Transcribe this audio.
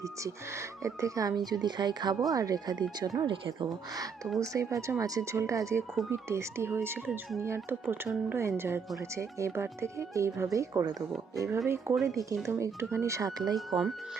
দিচ্ছি। এর থেকে আমি যদি খাই খাবো, আর রেখাদির জন্য রেখে দেবো। তো বুঝতেই পারছো মাছের ঝোলটা আজকে খুবই টেস্টি হয়েছিল। জুনিয়র তো প্রচণ্ড এনজয় করেছে। এবার থেকে এইভাবেই করে দেবো, এইভাবেই করে দিই, কিন্তু একটুখানি সাতলাই কম।